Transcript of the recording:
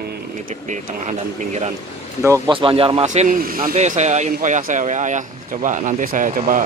Nitip di tengah dan pinggiran. Untuk pos Banjarmasin nanti saya info ya, saya WA ya. Coba nanti saya coba.